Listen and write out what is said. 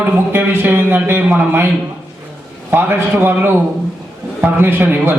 ముఖ్య విషయం ఏంటంటే మన మైన్ ఫారెస్ట్ వాళ్ళు పర్మిషన్ ఇవ్వాలి.